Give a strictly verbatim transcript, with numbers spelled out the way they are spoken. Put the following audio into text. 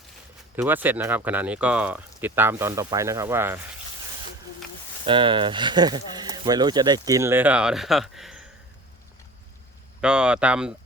ถือว่าเสร็จนะครับขณะนี้ก็ติดตามตอนต่อไปนะครับว่า เออ ไม่รู้จะได้กินเลยเปล่านะ ก็ตาม